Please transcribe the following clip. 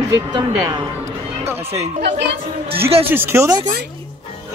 Victim down. I say, did you guys just kill that guy?